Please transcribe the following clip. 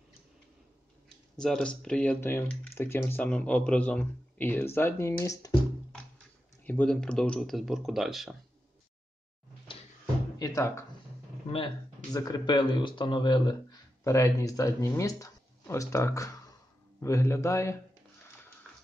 Зараз приєднуємо таким самим образом і задній міст і будемо продовжувати зборку далі. І так, ми закріпили і встановили передній і задній міст. Ось так виглядає.